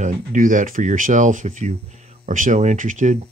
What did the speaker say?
Do that for yourself if you are so interested.